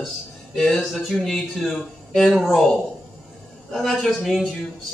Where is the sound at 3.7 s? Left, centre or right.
Centre.